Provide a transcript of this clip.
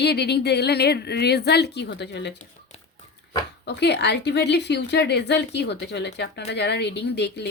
এই রিডিং দেখলেন, এর রেজাল্ট কি হতে চলেছে? ওকে, ultimately future result কি হতে চলেছে আপনারা যারা রিডিং দেখলেন?